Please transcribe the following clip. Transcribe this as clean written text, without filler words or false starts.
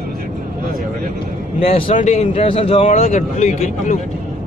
National international જોવા મળે તો કેટલું કેટલું.